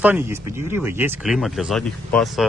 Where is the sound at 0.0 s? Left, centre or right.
Centre.